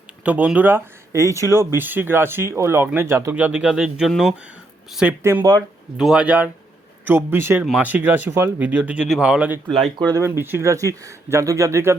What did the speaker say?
তো বন্ধুরা, এই ছিল বৃশ্চিক রাশি ও লগ্নের জাতক জাতিকাদের জন্য সেপ্টেম্বর 2024-এর মাসিক রাশিফল। ভিডিওটি যদি ভালো লাগে একটু লাইক করে দেবেন। বৃশ্চিক রাশি জাতক জাতিকা।